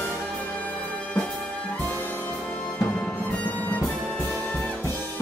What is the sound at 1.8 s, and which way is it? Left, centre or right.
Music, left.